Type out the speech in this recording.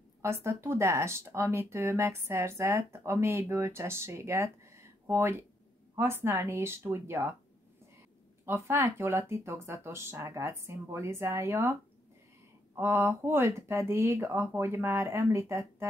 Azt a tudást, amit ő megszerzett, a mély bölcsességet, hogy használni is tudja. A fátyol a titokzatosságát szimbolizálja, a hold pedig, ahogy már említettem,